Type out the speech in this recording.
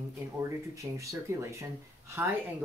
In order to change circulation, high angle.